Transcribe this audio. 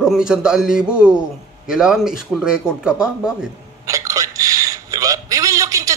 From 100,000, kailangan may school record ka pa? Bakit? Record, di ba? We will look into